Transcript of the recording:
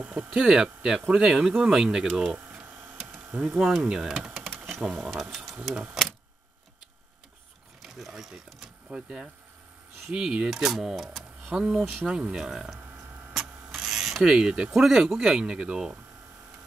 これ手でやって、これで読み込めばいいんだけど、読み込まないんだよね。しかも、あ、ちょっと風だ。あ、いたいた。こうやってね、CD 入れても反応しないんだよね。手で入れて、これで動きはいいんだけど、